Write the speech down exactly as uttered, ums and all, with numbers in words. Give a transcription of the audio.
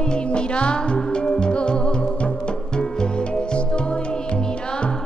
Mirando, te estoy mirando.